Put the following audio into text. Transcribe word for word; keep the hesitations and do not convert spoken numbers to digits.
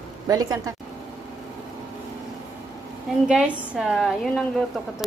Balikan tayo. And guys, uh, yun ang luto ko.